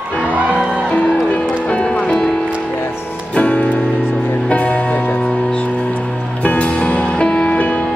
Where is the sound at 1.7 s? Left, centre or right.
Left.